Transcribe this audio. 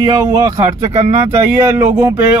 दिया हुआ खर्च करना चाहिए लोगों पे।